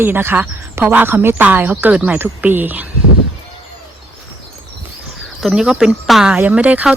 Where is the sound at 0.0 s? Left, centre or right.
Centre.